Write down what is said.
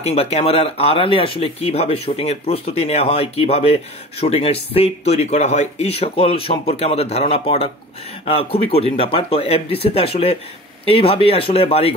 কিংবা ক্যামেরার আড়ালে আসলে কিভাবে শুটিংয়ের প্রস্তুতি নেওয়া হয়, কিভাবে শুটিংয়ের সেট তৈরি করা হয়, এই সকল সম্পর্কে আমাদের ধারণা পাওয়াটা খুবই কঠিন ব্যাপার। তো এফডিসিতে আসলে এইভাবেই আসলে বাড়ি।